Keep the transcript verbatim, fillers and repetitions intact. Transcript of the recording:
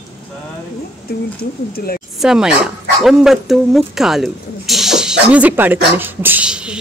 ಸಮಯ ಒಂಬತ್ತು ಮುಕ್ಕಾಲು. ಮ್ಯೂಸಿಕ್ ಪಾಡು ತನಿಷ್.